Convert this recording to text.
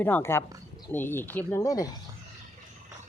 พี่น้องครับ นี่อีกคลิปหนึ่งเด้อนี่